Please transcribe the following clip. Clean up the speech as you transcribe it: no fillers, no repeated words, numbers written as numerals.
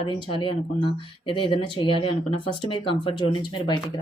సాధించాలి అనుకున్నా, లేదా ఏదైనా చేయాలి అనుకున్నా, ఫస్ట్ మీరు కంఫర్ట్ జోన్ నుంచి మీరు బయటికి.